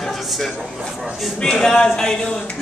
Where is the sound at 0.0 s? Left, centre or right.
Centre.